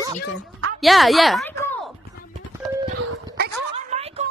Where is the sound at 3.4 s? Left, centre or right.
Right.